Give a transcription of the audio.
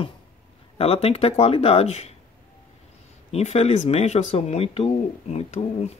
ela tem que ter qualidade. Infelizmente, eu sou muito, muito.